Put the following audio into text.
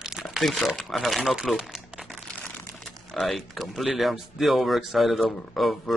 I think so. I have no clue. I'm still overexcited over